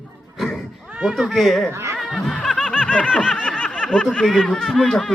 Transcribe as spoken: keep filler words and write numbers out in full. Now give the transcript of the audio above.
어떻게 어떻게 이게 뭐 춤을 자꾸.